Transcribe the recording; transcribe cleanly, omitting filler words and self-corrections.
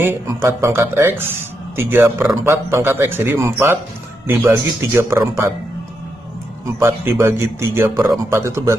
4 pangkat X, 3/4 pangkat X. Jadi 4 dibagi 3/4. 4 dibagi 3/4 itu berarti